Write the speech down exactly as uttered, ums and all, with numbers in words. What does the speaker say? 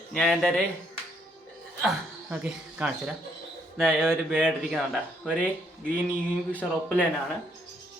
ഞാൻ എന്റെ ഒരു, ഓക്കെ, കാണിച്ചു തരാം. ഇതാ ഒരു ബേഡ് ഇരിക്കുന്നുണ്ട്. ഒരു ഗ്രീൻ കിങ് ഫിഷർ ഒപ്പലൈനാണ്.